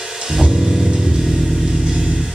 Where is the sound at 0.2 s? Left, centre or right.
Centre.